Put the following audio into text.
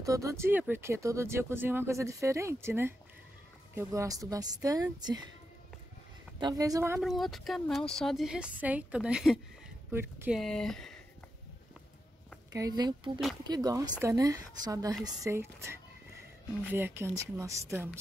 Todo dia, porque todo dia eu cozinho uma coisa diferente, né? Eu gosto bastante. Talvez eu abra um outro canal só de receita, né? Porque aí vem o público que gosta, né? Só da receita. Vamos ver aqui onde que nós estamos.